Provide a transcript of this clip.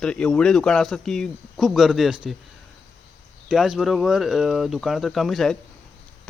तर एवढे दुकानं असतात की खूप गर्दी असते. त्याचबरोबर दुकानं तर कमीच आहेत.